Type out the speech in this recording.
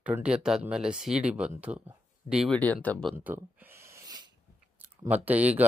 20th ಆದಮೇಲೆ CD ಬಂತು, DVD ಅಂತ ಬಂತು. ಮತ್ತು ಈಗ.